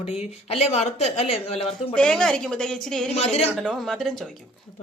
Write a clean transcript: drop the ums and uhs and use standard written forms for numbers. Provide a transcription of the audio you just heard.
അല്ലേ വറുത്ത്, അല്ലേ അല്ല വറുത്ത് തേങ്ങ അരയ്ക്കുമ്പോഴത്തേക്ക് ഇച്ചിരി എരിവില്ലെങ്കിലുണ്ടല്ലോ മധുരം ചോദിക്കും.